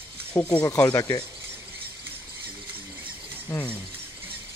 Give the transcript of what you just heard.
方向が変わるだけ。うん。